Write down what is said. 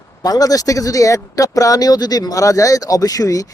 বাংলাদেশ থেকে যদি একটা প্রাণীও যদি মারা যায়, অবশ্যই।